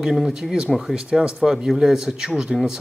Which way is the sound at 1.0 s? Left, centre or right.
Centre.